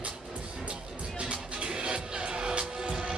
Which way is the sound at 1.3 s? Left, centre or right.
Right.